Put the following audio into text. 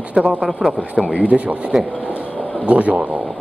北側からプラプラしてもいいでしょうしね。五条の。